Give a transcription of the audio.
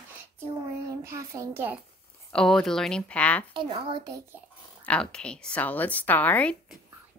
The learning path and gifts. Oh, the learning path. And all the gifts. Okay, so let's start.